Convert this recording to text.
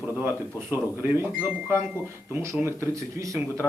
Продавати по 40 гривень за буханку, тому що у них 38 витрат.